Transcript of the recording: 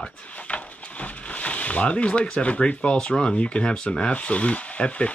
A lot of these lakes have a great false run. You can have some absolute epic